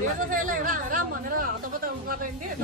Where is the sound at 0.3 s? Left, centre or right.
Right.